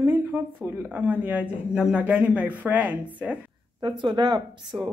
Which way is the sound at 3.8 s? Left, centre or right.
Right.